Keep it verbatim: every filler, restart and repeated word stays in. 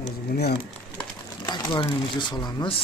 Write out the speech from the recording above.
Hozir buni ham akvariumimizga solamiz.